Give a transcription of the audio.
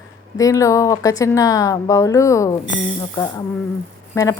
దీనిలో ఒక చిన్న బౌలు ఒక మినప.